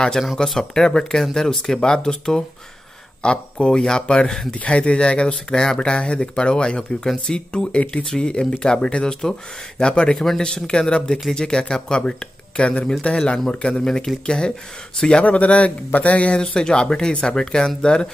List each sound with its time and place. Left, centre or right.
0.6 s speech: centre
4.6 s speech: left
15.2 s speech: left
16.3 s speech: centre